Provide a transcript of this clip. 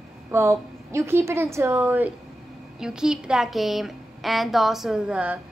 Well, you keep it until you keep that game and also the